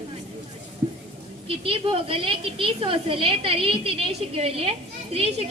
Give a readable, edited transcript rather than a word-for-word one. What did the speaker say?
किती भोगले, किती सोसले, तरी तिने शिकविले स्त्री.